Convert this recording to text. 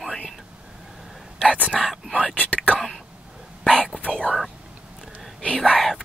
That's not much to come back for. He laughed.